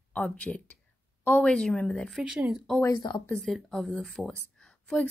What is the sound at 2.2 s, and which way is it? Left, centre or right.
Speech, centre.